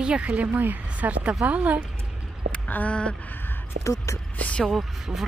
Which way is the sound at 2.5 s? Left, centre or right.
Left.